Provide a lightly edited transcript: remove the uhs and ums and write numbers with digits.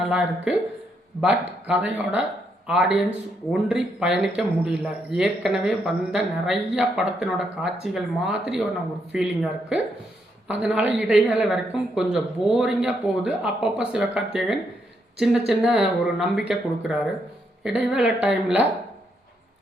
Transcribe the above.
நல்லா இருக்குது. பட் கதையோட ஆடியன்ஸ் ஒன்றி பயணிக்க முடியல. ஏற்கனவே வந்த நிறைய படத்தினோட காட்சிகள் மாதிரி ஒரு ஃபீலிங்காக இருக்குது. அதனால் இடைவேளை வரைக்கும் கொஞ்சம் போரிங்காக போகுது. அப்பப்போ சிவகார்த்திகேயன் சின்ன சின்ன ஒரு நம்பிக்கை கொடுக்குறாரு. இடைவேளை டைமில்.